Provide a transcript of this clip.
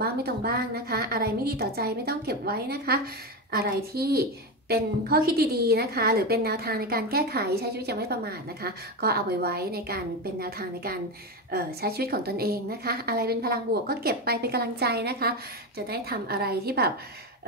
บ้างไม่ตรงบ้างนะคะ อะไรไม่ดีต่อใจไม่ต้องเก็บไว้นะคะ อะไรที่เป็นข้อคิดดีๆนะคะ หรือเป็นแนวทางในการแก้ไขใช้ชีวิตอย่างไม่ประมาทนะคะ ก็เอาไปไว้ในการเป็นแนวทางในการ ใช้ชีวิตของตนเองนะคะ อะไรเป็นพลังบวกก็เก็บไปเป็นกำลังใจนะคะ จะได้ทำอะไรที่แบบ